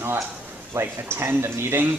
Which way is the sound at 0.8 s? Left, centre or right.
Right.